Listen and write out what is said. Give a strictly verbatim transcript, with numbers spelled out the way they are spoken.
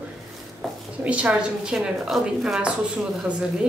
Şimdi iç harcımı kenara alayım. Hemen sosumu da hazırlayayım.